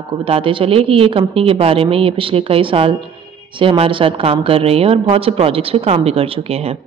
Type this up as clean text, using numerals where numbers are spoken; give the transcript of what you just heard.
आपको बताते चले कि ये कंपनी के बारे में ये पिछले कई साल से हमारे साथ काम कर रही है और बहुत से प्रोजेक्ट्स पे काम भी कर चुके हैं।